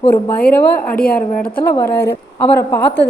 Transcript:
ஒரு பைரவ அடியார் வேடத்தில் வராரு. அவரை பார்த்தது.